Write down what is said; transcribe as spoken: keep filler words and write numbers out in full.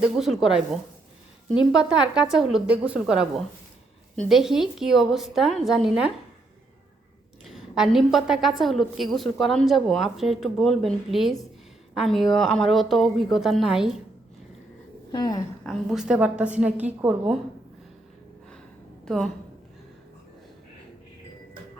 দিয়ে গোসল করাইবো, নিম পাতা আর কাঁচা হলুদ দিয়ে গোসল করাবো। দেখি কি অবস্থা, জানি না। আর নিম পাতা কাঁচা হলুদ কি গোসল করান যাব? আপনি একটু বলবেন প্লিজ। আমিও, আমারও অত অভিজ্ঞতা নাই, হ্যাঁ, আমি বুঝতে পারতাছি না কি করব। তো।